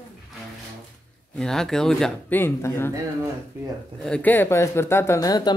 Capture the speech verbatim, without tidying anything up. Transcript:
Mira, quedó ya pinta. Y el nene no despierta. ¿Qué? Para despertarte al nene.